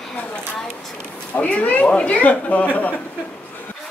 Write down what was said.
Have R2. Really? You do?